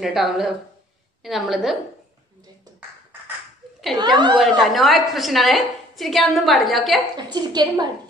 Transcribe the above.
കേട്ടോ. നമ്മളിത് കഴിക്കാൻ പോവാ കേട്ടോ. നോ എക്സ്പ്രഷൻ ആണ്, ചിരിക്കാനൊന്നും പാടില്ല. ഓക്കെ, ചിരിക്കാനും പാടില്ല.